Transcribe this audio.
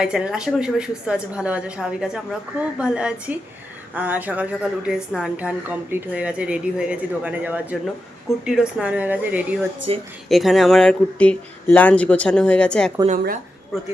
Channel. আশা করি সবাই সুস্থ আছে, ভালো আছে, স্বাভাবিক আছে। আমরা খুব ভালো আছি। আর সকাল সকাল উঠে স্নান টান কমপ্লিট হয়ে গেছে, রেডি হয়ে গেছি দোকানে যাওয়ার জন্য। কুট্টিরও স্নান হয়ে গেছে, রেডি হচ্ছে। এখানে আমার আর কুট্টির লাঞ্চ গোছানো হয়ে গেছে। এখন আমরা প্রতি